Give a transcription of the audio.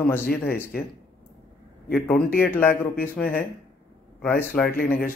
मस्जिद है इसके। ये 28 लाख रुपीस में है, price slightly negotiable.